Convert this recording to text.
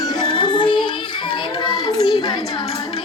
Shri Lalitha Shivajyothi.